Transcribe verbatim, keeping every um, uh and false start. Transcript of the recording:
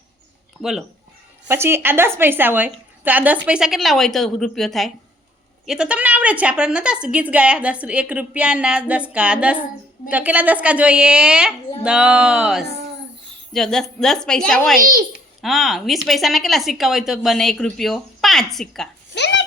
બોલો. પછી આ દસ પૈસા હોય તો આ દસ પૈસા કેટલા હોય તો રૂપિયો થાય? એ તો તમને આવડે છે. આપણે નતા ગીત ગાયા, દસ એક રૂપિયાના દસ કા દસ, તો કેટલા દસકા જોઈએ? દસ. જો દસ દસ પૈસા હોય, હા, વીસ પૈસાના કેટલા સિક્કા હોય તો બને એક રૂપિયો? પાંચ સિક્કા.